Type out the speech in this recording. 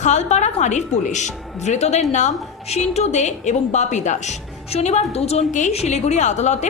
খালপাড়া ফাঁড়ির পুলিশ। ধৃতদের নাম সিন্টু দে এবং বাপি দাস। শনিবার দুজনকেই শিলিগুড়ি আদালতে